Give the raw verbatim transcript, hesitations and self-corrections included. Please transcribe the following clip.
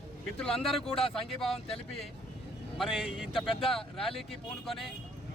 మిత్రులందరూ కూడా సంఘీభావం తెలిపి మరి ఇంత పెద్ద ర్యాలీకి పూనుకొని.